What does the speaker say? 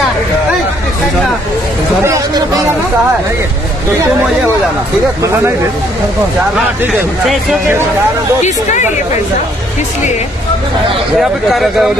तो तुम ये हो जाना, ठीक है? हाँ, ठीक है। किसका है ये पैसा, किस लिए? यहाँ पे कार्यक्रम।